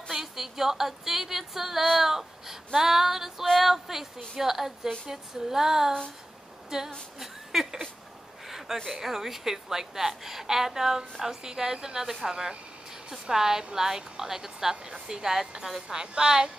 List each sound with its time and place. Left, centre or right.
0.1 s a woman's voice: centre
8.5 s a sound: centre
8.9 s a woman's voice: centre